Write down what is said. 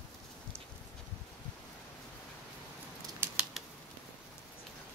(no speech)